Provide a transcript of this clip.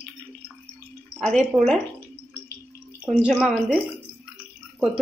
அதே போல் கொஞ்சமாக வந்து கொத்து.